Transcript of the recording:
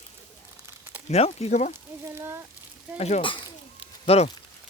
নাও, কি খাবা? আসো, ধরো।